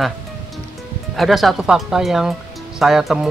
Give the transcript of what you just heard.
Nah, ada satu fakta yang saya